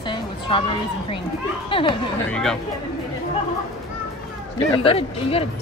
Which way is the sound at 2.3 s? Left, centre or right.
Centre.